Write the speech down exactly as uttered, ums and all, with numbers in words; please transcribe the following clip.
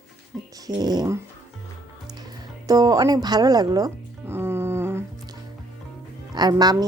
তো অনেক ভালো লাগলো। আর মামি।